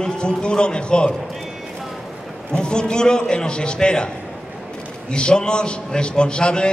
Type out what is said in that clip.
Un futuro mejor, un futuro que nos espera y somos responsables.